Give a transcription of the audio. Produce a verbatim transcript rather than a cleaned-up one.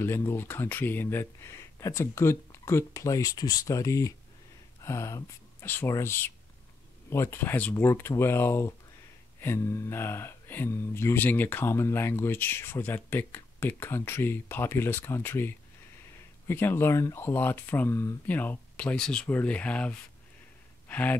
Multilingual country, and that that's a good good place to study uh, as far as what has worked well in uh, in using a common language for that big big country, populous country. We can learn a lot from you know places where they have had.